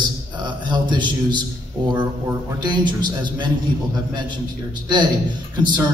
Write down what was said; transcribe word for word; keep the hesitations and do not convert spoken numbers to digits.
Uh, health issues or, or, or dangers, as many people have mentioned here today, concern.